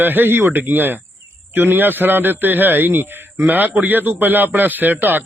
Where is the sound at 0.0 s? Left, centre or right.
Right.